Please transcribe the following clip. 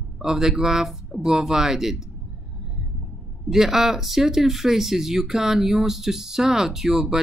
of the graph provided. There are certain phrases you can use to start your